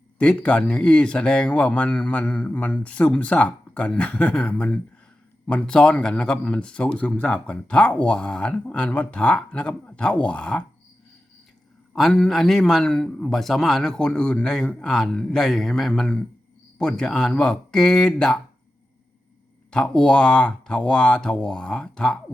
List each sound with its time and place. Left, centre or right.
0.2 s speech: centre
11.9 s speech: centre
19.7 s speech: centre